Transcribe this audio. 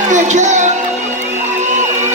Thank you.